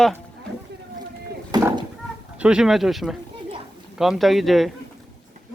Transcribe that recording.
조심해, 조심해. 깜짝이지.